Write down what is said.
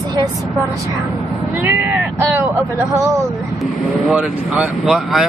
Here's brought us round. Oh, over the hole. What did I? What I?